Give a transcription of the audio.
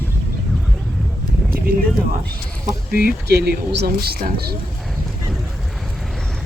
Dibinde de var. Bak büyüyüp geliyor, uzamışlar.